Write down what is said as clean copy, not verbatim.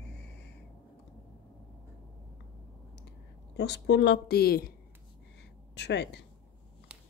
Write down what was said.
Just pull up the thread.